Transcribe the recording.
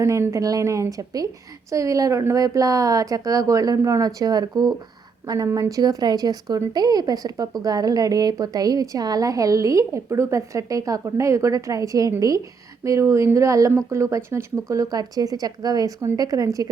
నేను తినలేనే అని చెప్పి. సో ఇవి ఇలా రెండు వైపులా చక్కగా గోల్డెన్ బ్రౌన్ వచ్చే వరకు మనం మంచిగా ఫ్రై చేసుకుంటే పెసరపప్పు గారెలు రెడీ అయిపోతాయి. ఇవి చాలా హెల్దీ. ఎప్పుడూ పెసరట్టే కాకుండా ఇవి కూడా ట్రై చేయండి. మీరు ఇందులో అల్లం ముక్కలు, పచ్చిమిర్చి ముక్కలు కట్ చేసి చక్కగా వేసుకుంటే క్రంచీ.